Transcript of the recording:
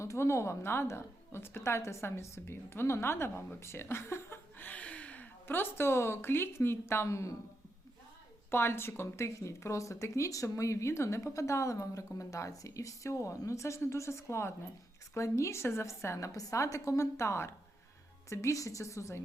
От воно вам надо? От спитайте самі собі, от воно надо вам вообще? Просто клікніть там пальчиком, тикніть, просто тикніть, щоб мої відео не попадали вам в рекомендації. І все. Ну, це ж не дуже складно. Складніше за все написати коментар. Це більше часу займе.